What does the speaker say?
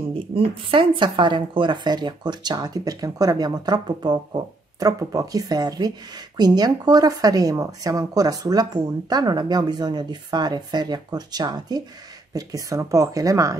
Quindi senza fare ancora ferri accorciati, perché ancora abbiamo troppo pochi ferri, quindi ancora faremo, siamo ancora sulla punta, non abbiamo bisogno di fare ferri accorciati perché sono poche le maglie.